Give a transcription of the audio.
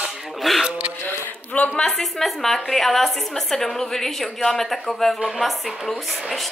Vlogmasy jsme zmákli, ale asi jsme se domluvili, že uděláme takové vlogmasy plus ještě.